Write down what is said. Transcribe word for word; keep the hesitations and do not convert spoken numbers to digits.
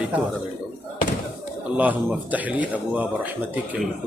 வர வேண்டும். அல்லாஹும்ம அஃப்தஹ்லி அபுவாப ரஹ்மத்திக் என்று.